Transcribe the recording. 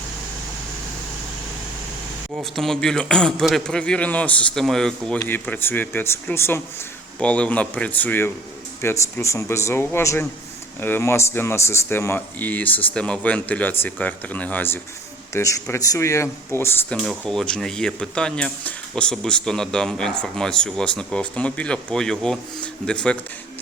По автомобілю перепровірено, система екології працює 5 з плюсом, паливна працює 5 з плюсом без зауважень, масляна система і система вентиляції картерних газів теж працює. По системі охолодження є питання. Особисто надам інформацію власнику автомобіля по його дефекту.